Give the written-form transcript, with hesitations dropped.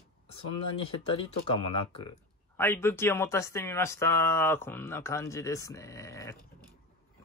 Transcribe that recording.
そんなにへたりとかもなく。はい、武器を持たせてみました。こんな感じですね。